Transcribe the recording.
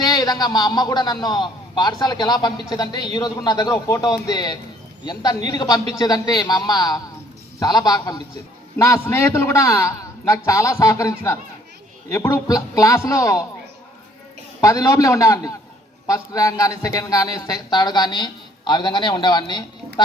అదే విధంగా మా అమ్మ కూడా నన్ను పాఠశాలకు ఎలా పంపించేదంటే, ఈ రోజు కూడా నా దగ్గర ఒక ఫోటో ఉంది, ఎంత నీట్గా పంపించేదంటే మా అమ్మ చాలా బాగా పంపించేది. నా స్నేహితులు కూడా నాకు చాలా సహకరించినారు. ఎప్పుడు క్లాసులో 10 లోపలే ఉండేవాడిని. ఫస్ట్ ర్యాంక్ కానీ, సెకండ్ కానీ, థర్డ్ కానీ ఆ విధంగానే ఉండేవాడిని.